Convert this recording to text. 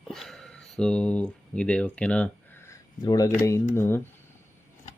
So ಇದೆ, ಓಕೆನಾ? ಇದರೊಳಗಡೆ ಇನ್ನೂ.